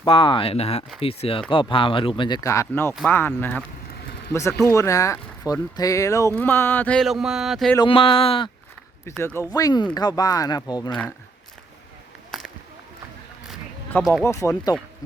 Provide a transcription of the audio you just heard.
ป้ายนะฮะพี่เสือก็พามาดูบรรยากาศนอกบ้านนะครับ เมื่อสักครู่นะฮะฝนเทลงมาเทลงมาเทลงมา พี่เสือก็วิ่งเข้าบ้านนะผมนะฮะ เขาบอกว่าฝนตก